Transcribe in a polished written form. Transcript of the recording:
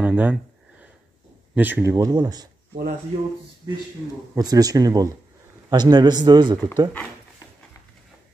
Necha kunlik bo'ldi bolasi? Bolasiga 35 kun bo'ldi. 35 kunlik bo'ldi. Ana shunday bir sizda o'zida turibdi.